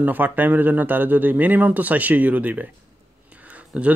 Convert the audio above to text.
Part টাইমের জন্য তারা যদি মিনিমাম তো 400 ইউরো দিবে। তো যদি